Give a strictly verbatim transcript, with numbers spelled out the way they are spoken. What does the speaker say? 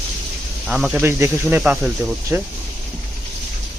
আমাকে বেশ দেখে শুনে পা ফেলতে হচ্ছে।